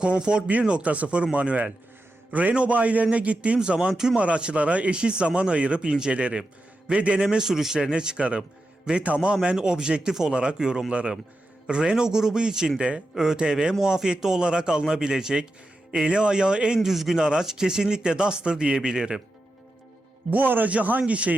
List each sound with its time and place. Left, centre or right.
0.0 s speech: right
3.6 s speech: right
7.9 s speech: right
16.8 s a man's voice: centre
17.2 s speech: centre
20.3 s speech: right
20.7 s speech: right